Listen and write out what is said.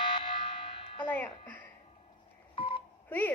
อะไรอ่ะ เฮ้ย